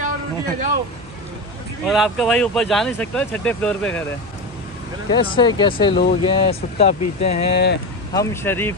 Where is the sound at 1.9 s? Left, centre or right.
Centre.